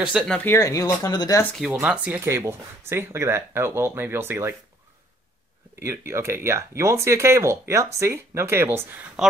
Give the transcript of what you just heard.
You're sitting up here and you look under the desk, you will not see a cable. See? Look at that. Oh, well, maybe you'll see, like, okay, yeah. You won't see a cable. Yep, see? No cables. All